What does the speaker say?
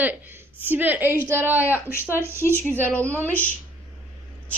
Siber ejderha yapmışlar. Hiç güzel olmamış.